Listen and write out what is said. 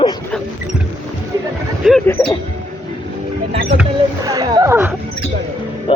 Nakol.